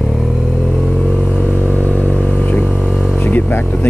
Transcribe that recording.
Should get back to thinking.